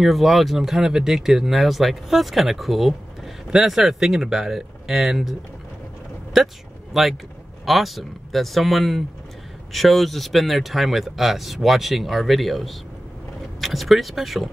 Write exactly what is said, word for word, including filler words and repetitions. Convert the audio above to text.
Your vlogs and I'm kind of addicted. And I was like, oh, that's kind of cool. But then I started thinking about it, and that's like awesome that someone chose to spend their time with us watching our videos. It's pretty special.